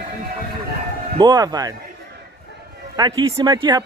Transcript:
Boa, Varno. Aqui em cima aqui, rapaz.